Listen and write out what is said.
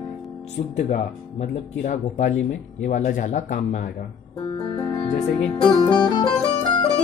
शुद्ध गा मतलब कि राग भोपाली में ये वाला झाला काम में आएगा। जैसे कि।